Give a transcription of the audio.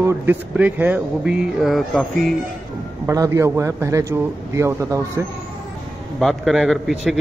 Disc brake है वो भी काफ़ी बड़ा दिया हुआ है पहले जो दिया होता था उससे। बात करें अगर पीछे की।